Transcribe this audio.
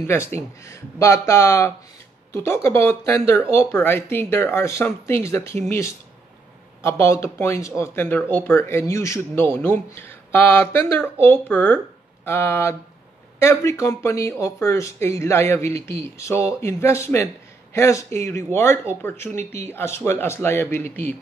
Investing. But to talk about tender offer, I think there are some things that he missed about the points of tender offer, and you should know. No, tender offer, every company offers a liability. So investment has a reward opportunity as well as liability.